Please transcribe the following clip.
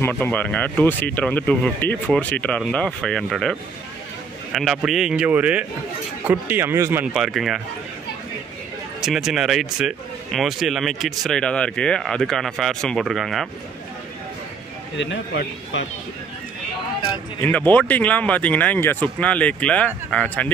மட்டும் பாருங்கள். 2 சீட்டர் வந்து 250, 4 சீட்டராக இருந்தால் 500. அண்ட் அப்படியே இங்கே ஒரு குட்டி அம்யூஸ்மெண்ட் பார்க்குங்க. சின்ன சின்ன ரைட்ஸு, மோஸ்ட்லி எல்லாமே கிட்ஸ் ரைடாக தான் இருக்குது. அதுக்கான ஃபேர்ஸும் போட்டிருக்காங்க. இது என்ன பார்க்? இந்த போட்டிங்லாம் பார்த்தீங்கன்னா இங்கே சுக்னா லேக்கில் சண்டி.